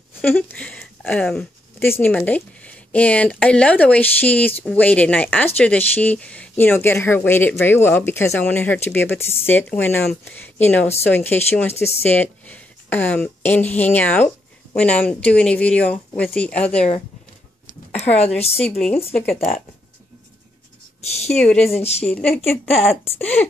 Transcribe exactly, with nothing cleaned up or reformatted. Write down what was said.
um, Disney Monday. And I love the way she's weighted. And I asked her that she, you know, get her weighted very well because I wanted her to be able to sit when, um, you know, so in case she wants to sit, um, and hang out when I'm doing a video with the other, her other siblings. Look at that. Cute, isn't she? Look at that.